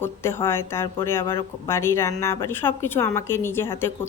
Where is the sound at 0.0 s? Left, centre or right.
Centre.